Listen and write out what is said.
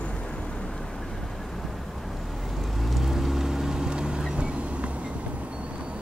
(no speech)